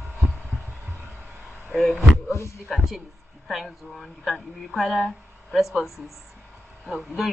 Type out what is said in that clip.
Obviously you can change the time zone. You can, if you require responses. No, you don't.